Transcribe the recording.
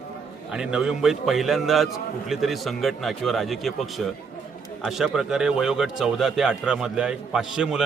आणि नवी मुंबईत पहिल्यांदाच कुठली तरी संघटना किंवा राजकीय पक्ष अशा प्रकारे वयोगट 14 ते 18मधल्या एक 500 मुलांना.